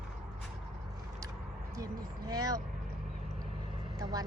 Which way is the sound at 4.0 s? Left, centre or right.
Centre.